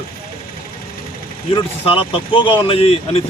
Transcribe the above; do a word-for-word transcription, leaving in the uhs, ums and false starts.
Units చాలా తక్కువగా ఉన్నాయి అని.